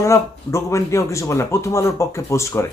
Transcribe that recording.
ওনারা ডকুমেন্ট নিয়েও কিছু বলে না, প্রথম আলোর পক্ষে পোস্ট করে।